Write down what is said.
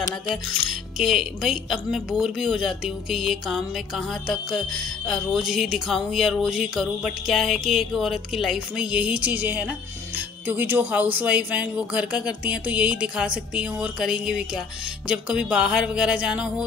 अचानक है कि भाई अब मैं बोर भी हो जाती हूँ कि ये काम मैं कहाँ तक रोज़ ही दिखाऊँ या रोज़ ही करूँ। बट क्या है कि एक औरत की लाइफ में यही चीज़ें हैं ना, क्योंकि जो हाउस वाइफ हैं वो घर का करती हैं तो यही दिखा सकती हैं और करेंगे भी क्या। जब कभी बाहर वगैरह जाना हो।